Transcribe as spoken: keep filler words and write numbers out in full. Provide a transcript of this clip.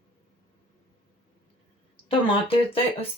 Томати ось.